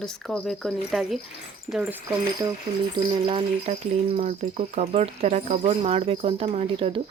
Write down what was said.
ಜೋಡಿಸ್ಕೋಬೇಕು ನೀಟಾಗಿ. ಜೋಡಿಸ್ಕೊಂಬಿಟ್ಟು ಫುಲ್ ಇದನ್ನೆಲ್ಲ ನೀಟಾಗಿ ಕ್ಲೀನ್ ಮಾಡಬೇಕು. ಕಬೋರ್ಡ್ ಥರ ಕಬೋರ್ಡ್ ಮಾಡಬೇಕು ಅಂತ ಮಾಡಿರೋದು.